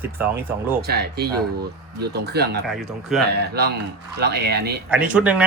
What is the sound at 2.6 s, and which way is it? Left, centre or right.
Speech, centre.